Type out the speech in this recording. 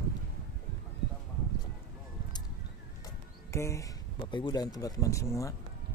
Oke, Bapak Ibu dan teman-teman semua.